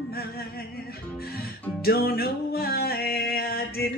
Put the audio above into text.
I don't know why I didn't.